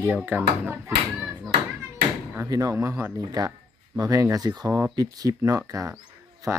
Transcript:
ດຽວກັນພີ່ນ້ອງ ຄືຊິງ່າຍເນາະ. ພີ່ນ້ອງມາຮອດນີ້ກະ ບ່າວແພງກະຊິຂໍປິດຄລິບເນາະ ກະຝາ